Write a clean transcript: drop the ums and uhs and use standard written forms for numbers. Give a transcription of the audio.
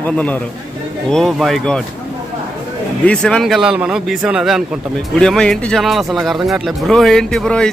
ఉన్నారు. ఓ my God, B7కి వెళ్ళాలి మనం. B7 అదే అనుకుంటాం. ఇప్పుడు ఏమో ఏంటి జనాలు అసలు నాకు అర్థం కావట్లేదు బ్రో. ఏంటి బ్రో?